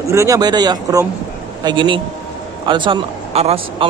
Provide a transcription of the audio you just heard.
Grillnya beda ya, chrome kayak gini. Ada tulisan Aras.